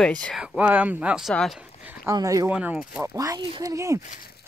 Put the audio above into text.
Anyways, while I'm outside, I don't know, you're wondering, why are you playing the game?